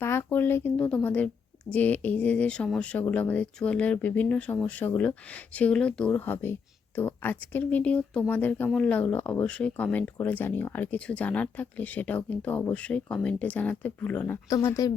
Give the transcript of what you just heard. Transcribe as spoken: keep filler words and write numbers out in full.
Spa করলে কিন্তু তোমাদের যে এই যে যে সমস্যাগুলো, আমাদের চুলের বিভিন্ন সমস্যাগুলো, সেগুলো দূর হবে। তো আজকের ভিডিও তোমাদের কেমন লাগলো অবশ্যই কমেন্ট করে জানিও, আর কিছু জানার থাকলে সেটাও কিন্তু অবশ্যই কমেন্টে জানাতে ভুলো না। তোমাদের।